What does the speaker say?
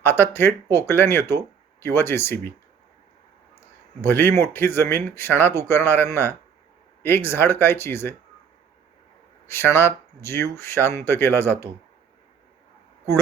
आता थेट पोकलॅन येतो किंवा JCB. भली मोठी जमीन क्षणात उकरणाऱ्यांना एक झाड काय चीज आहे? क्षणात जीव शांत केला जातो.